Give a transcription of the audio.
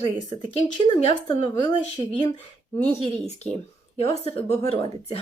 Риси. Таким чином я встановила, що він нігерійський. Йосиф і Богородиця.